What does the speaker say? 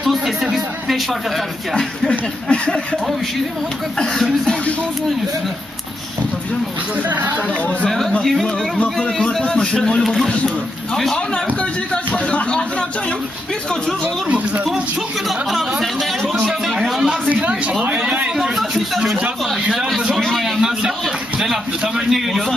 Tost yese biz 5 fark atardık yani. Ama bir şey değil mi? Hakikaten içinizde en kötü Oğuz oynuyorsun ha. Tabii canım. Levent yemin ediyorum bugün en iyi Kulaklara kulak asma. Senin oyunu bozmak sonra. Harun abi kaleciye karşı başlamış. Altın yapacağın yok. Biz kaçıyoruz olur mu? Top çok kötü attın abi. Çok şey Ayağından sekti. Hayır hayır. Kötü atmadı. Güzel attı. Benim ayağımdan sekti. Güzel attı. Tam önüne geliyor.